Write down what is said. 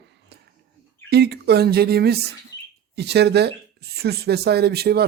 İlk önceliğimiz içeride süs vesaire bir şey var.